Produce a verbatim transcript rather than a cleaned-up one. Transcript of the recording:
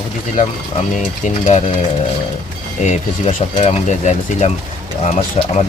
ছিলাম আমি তিনবার ফেসিবাদ সরকারের আমলে জেলে ছিলাম। আমার আমার।